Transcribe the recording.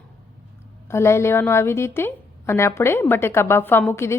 હલાવી લેવાનું આવી રીતે અને આપણે બટેકા બાફવા મૂકી દઈશું.